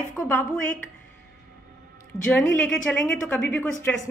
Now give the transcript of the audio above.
को बाबू एक जर्नी लेके चलेंगे तो कभी भी कोई स्ट्रेस।